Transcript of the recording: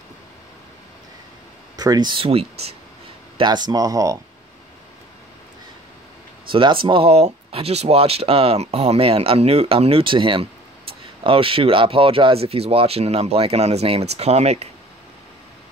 Pretty sweet. That's my haul. So that's my haul. I just watched, oh man, I'm new to him. Oh shoot, I apologize if he's watching and I'm blanking on his name. It's Comic.